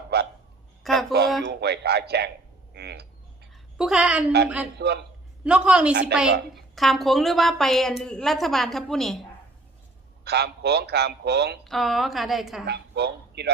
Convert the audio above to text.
วัด ค่ะปู่ ของอยู่ห้วยขาแข้ง ปู่คะ อัน ส่วน นกฮ้องนี่สิไป อันใดก็ ข้ามโขงหรือว่าไปอันรัฐบาลครับปู่นี่ ข้ามโขง ข้ามโขง อ๋อ ค่ะ ได้ค่ะ ข้ามโขง คิดว่